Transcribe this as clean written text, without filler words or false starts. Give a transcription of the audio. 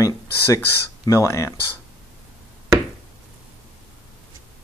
6 milliamps.